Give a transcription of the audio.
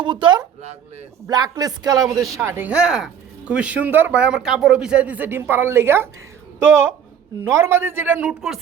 কবুতর ব্ল্যাকলেস কালার মধ্যে শার্টিং, হ্যাঁ খুবই সুন্দর। ভাই আমার কাপড়ও বিছাই দিছে ডিম পাড়ার লেগা। তো নর্মালি যেটা নোট করছে।